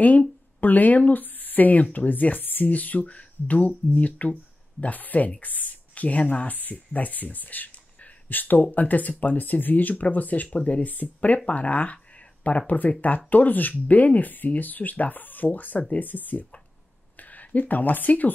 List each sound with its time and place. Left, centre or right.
0.6 s speech: left